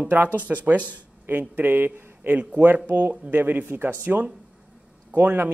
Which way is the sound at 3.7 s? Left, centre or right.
Right.